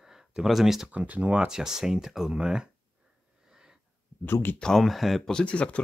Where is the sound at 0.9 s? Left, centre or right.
Right.